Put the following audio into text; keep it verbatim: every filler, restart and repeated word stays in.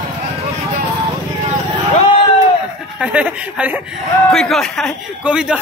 अरे अरे कोई कह रहा है कोई।